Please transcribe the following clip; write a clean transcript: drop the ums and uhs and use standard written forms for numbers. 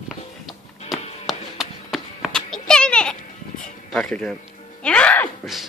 I done it! Back again. Yeah!